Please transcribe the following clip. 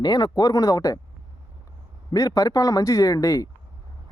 నేను కోరుకునేది ఒకటే, మీరు పరిపాలన మంచి చేయండి.